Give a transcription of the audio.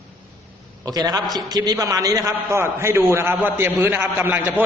โอเคนะครับคลิปนี้ประมาณนี้นะครับ ก็ให้ดูนะครับว่าเตรียมพื้นนะครับกำลังจะพ่น